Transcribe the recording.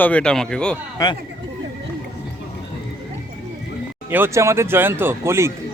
হবে এটা আমাকে গো। হ্যাঁ, এ হচ্ছে আমাদের জয়ন্ত কলিগ।